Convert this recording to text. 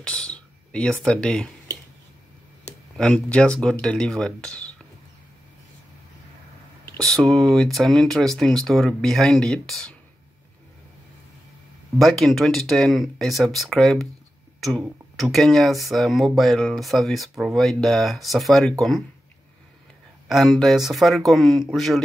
Yesterday and just got delivered. So it's an interesting story behind it. Back in 2010, I subscribed to Kenya's mobile service provider Safaricom, and Safaricom usually